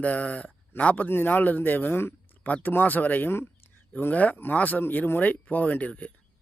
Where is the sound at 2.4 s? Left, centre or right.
Left.